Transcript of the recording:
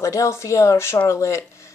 Philadelphia or Charlotte.